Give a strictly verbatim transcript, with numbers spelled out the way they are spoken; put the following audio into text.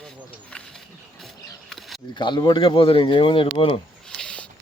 ఇది కళ్ళు పట్టుకే పోతారు, ఇంకేముంది, ఎటు పోను.